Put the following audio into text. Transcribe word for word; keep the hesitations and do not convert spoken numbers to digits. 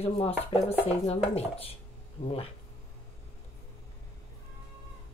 Eu mostro pra vocês novamente. Vamos lá.